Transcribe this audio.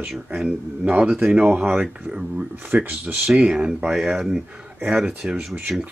And now that they know how to fix the sand by adding additives which